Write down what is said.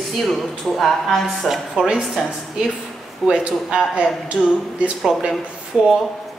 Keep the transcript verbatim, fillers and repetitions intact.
Zero to our answer. For instance, if we were to uh, um, do this problem four.